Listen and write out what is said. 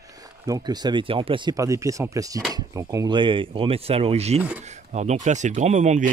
Donc ça avait été remplacé par des pièces en plastique. Donc on voudrait remettre ça à l'origine. Alors donc là c'est le grand moment de vérité.